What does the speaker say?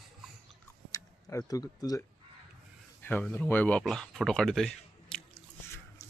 अरे तुझं ह्या मित्रांनो, वैभव आपला फोटो काढत आहे.